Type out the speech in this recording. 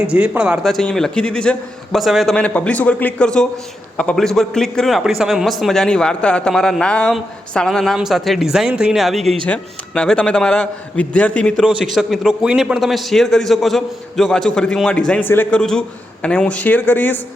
જે પણ વાર્તા છે અહીંયા મેં લખી દીધી છે. બસ, હવે તમે એને પબ્લિશ ઉપર ક્લિક કરશો. આ પબ્લિશ ઉપર ક્લિક કર્યું ને આપણી સામે મસ્ત મજાની વાર્તા તમારા નામ, શાળાના નામ સાથે ડિઝાઇન થઈને આવી ગઈ છે. અને હવે તમે તમારા વિદ્યાર્થી મિત્રો, શિક્ષક મિત્રો, કોઈને પણ તમે શેર કરી શકો છો. જો પાછું ફરીથી હું આ ડિઝાઇન સિલેક્ટ કરું છું અને હું શેર કરીશ.